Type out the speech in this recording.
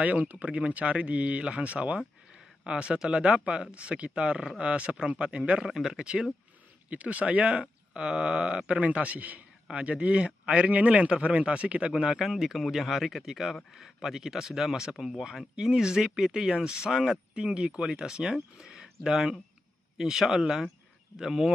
Saya untuk pergi mencari di lahan sawah. Setelah dapat sekitar seperempat ember, ember kecil, itu saya fermentasi. Jadi airnya ini yang terfermentasi kita gunakan di kemudian hari ketika padi kita sudah masa pembuahan. Ini ZPT yang sangat tinggi kualitasnya dan insya Allah.